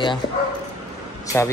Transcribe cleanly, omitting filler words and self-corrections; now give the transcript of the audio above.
चाबी।